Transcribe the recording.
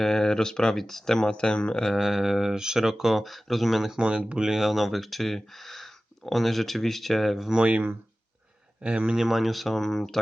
Rozprawić z tematem szeroko rozumianych monet bulionowych, czy one rzeczywiście w moim mniemaniu są